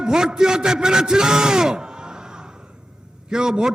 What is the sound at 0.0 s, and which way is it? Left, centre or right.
A man's voice, right.